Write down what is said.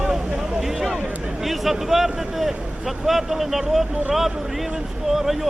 І затвердили Народну Раду Рівненського району.